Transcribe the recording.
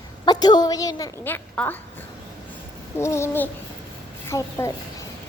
ประตูอยู่ไหนเนี่ย อ๋อ นี่นี่นี่ใครเปิด